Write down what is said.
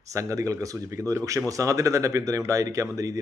സംഗതികൾക്ക് സൂചിപ്പിക്കുന്നത്. ഒരുപക്ഷെ മൊസാദിന്റെ തന്നെ പിന്തുണ ഉണ്ടായിരിക്കാമെന്ന രീതിയിൽ.